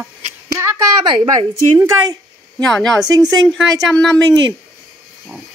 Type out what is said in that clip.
Mã K77 9 cây, nhỏ nhỏ xinh xinh, 250.000.